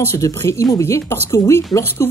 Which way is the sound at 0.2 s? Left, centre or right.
Left.